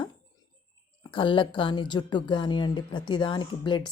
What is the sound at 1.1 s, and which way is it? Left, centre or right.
A woman's voice, left.